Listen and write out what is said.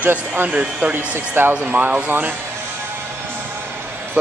Just under 36,000 miles on it.